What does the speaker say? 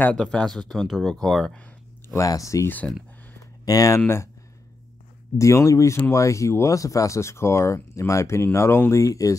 Had the fastest twin turbo car last season. And the only reason why he was the fastest car, in my opinion, not only is